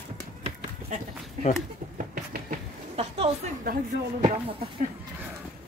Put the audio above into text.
Tahta olsaydı daha güzel olurdu ama tahta.